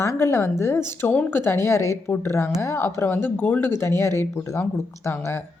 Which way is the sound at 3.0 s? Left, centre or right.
Left.